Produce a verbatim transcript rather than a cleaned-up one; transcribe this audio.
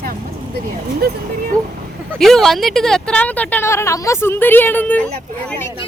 ഇത് വന്നിട്ട് ഇത് എത്രാമത്തെ തൊട്ടാണ് പറയണത് അമ്മ സുന്ദരിയാണെന്ന്.